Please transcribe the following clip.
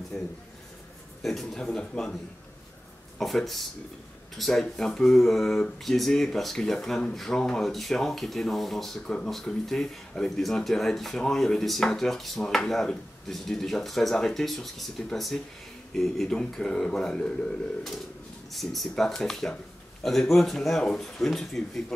In. They didn't have enough money. En fait, tout ça est un peu biaisé parce qu'il y a plein de gens différents qui étaient dans ce comité, avec des intérêts différents. Il y avait des sénateurs qui sont arrivés là avec des idées déjà très arrêtées sur ce qui s'était passé. Et donc, voilà, c'est pas très fiable. And they weren't allowed to interview people.